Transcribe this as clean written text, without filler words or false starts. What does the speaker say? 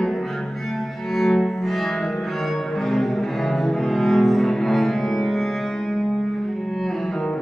(no speech)